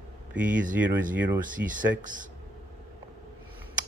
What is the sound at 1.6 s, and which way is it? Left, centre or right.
Speech, right.